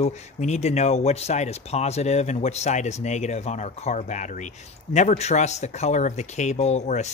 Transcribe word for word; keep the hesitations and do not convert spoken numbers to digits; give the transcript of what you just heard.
We need to know which side is positive and which side is negative on our car battery. Never trust the color of the cable or a